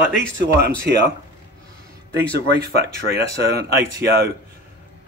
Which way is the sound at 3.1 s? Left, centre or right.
Right.